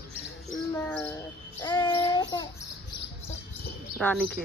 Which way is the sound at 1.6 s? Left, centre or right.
Centre.